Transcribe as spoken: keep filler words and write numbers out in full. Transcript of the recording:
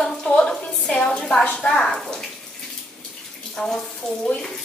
Todo o pincel debaixo da água. Então, eu fui.